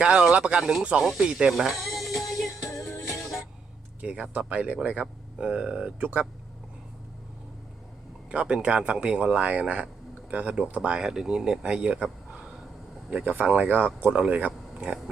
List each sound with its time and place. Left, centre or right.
0.0 s speech: centre
1.0 s speech: centre
1.5 s music: centre
4.0 s speech: right
8.3 s speech: centre